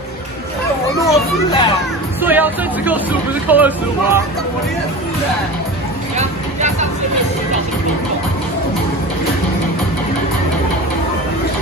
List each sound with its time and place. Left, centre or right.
0.9 s a child's voice: centre
2.2 s speech: centre
6.1 s vehicle: centre